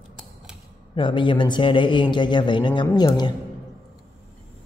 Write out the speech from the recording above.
Rồi bây giờ mình sẽ để yên cho gia vị nó ngấm vô nha.